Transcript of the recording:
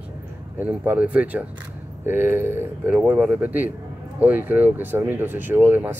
En un par de fechas. Pero vuelvo a repetir, hoy creo que Sarmiento se llevó demasiado.